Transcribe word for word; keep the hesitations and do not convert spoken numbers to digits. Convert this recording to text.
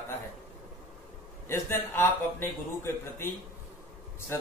है। इस दिन आप अपने गुरु के प्रति।